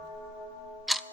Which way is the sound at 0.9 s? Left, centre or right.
Centre.